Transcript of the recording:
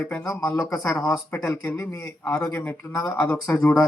అయిపోయిందో మళ్ళీ ఒక్కసారి హాస్పిటల్కి వెళ్ళి మీ ఆరోగ్యం ఎట్లున్నదో అదొకసారి చూడాలి.